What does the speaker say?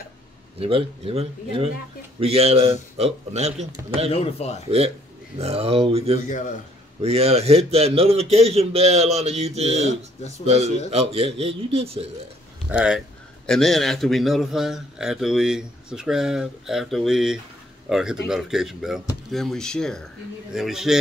Anybody? Anybody? Anybody? We got a napkin? A napkin? Notify. Yeah. No, we gotta hit that notification bell on the YouTube. Yeah, that's what I said. Oh, yeah, you did say that. All right. And then after we notify, after we subscribe, after we, or hit the notification bell. Then we share. Then we share.